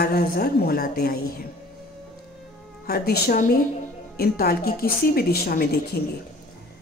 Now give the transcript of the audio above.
12,000 मोहलातें आई हैं। हर दिशा में इन ताल की किसी भी दिशा में देखेंगे।